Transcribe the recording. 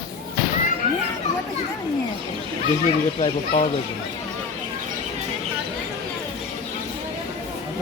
দেখি এদিকে ট্রাইপড পাওয়া যায় কিনা।